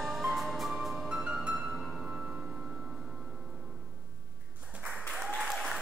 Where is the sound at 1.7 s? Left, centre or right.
Centre.